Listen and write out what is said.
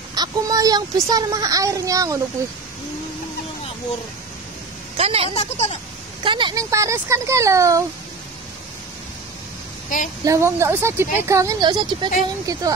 Aku mau yang besar mah airnya ngono kuwi. Ngawur. Kan nek takut anak. Kan nek ning Paris kan kae lho. Oke. Lah wong nggak usah dipegangin, nggak usah dipegangin gitu.